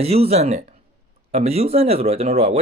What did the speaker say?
မယူစမ်းနဲ့မယူစမ်းနဲ့ဆိုတော့ကျွန်တော်တို့က